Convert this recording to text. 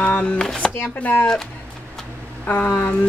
Stampin' Up!